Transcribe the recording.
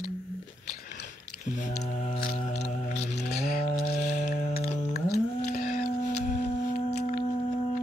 Not while.